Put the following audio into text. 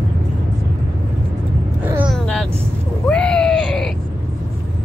That's sweet.